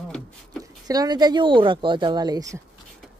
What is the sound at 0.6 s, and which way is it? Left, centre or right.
Speech, centre.